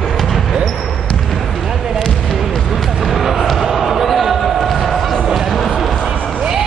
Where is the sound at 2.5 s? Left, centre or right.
Centre.